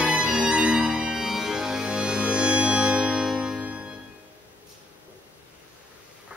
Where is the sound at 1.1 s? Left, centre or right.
Centre.